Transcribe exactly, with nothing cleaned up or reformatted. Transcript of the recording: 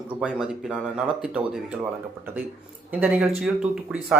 ரூபாய் மதிப்பிலான நலத்திட்ட உதவிகள் வழங்கப்பட்டது. இந்த நிகழ்ச்சியில் தூத்துக்குடி.